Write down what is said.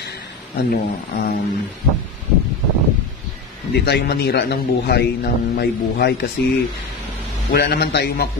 Ano, hindi tayo manira ng buhay ng may buhay kasi wala naman tayo makuha.